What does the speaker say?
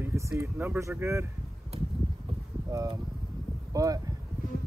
You can see numbers are good, but